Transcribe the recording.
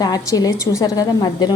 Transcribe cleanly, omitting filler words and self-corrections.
Start చేయలేదు. చూసారు కదా, మధ్యలో.